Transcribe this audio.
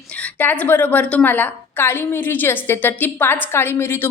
त्याचबरोबर तुम्हाला काळी मिरी जी असते तर ती 5 काळी मिरी.